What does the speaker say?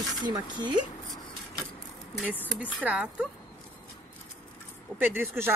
Cima aqui, nesse substrato. O pedrisco já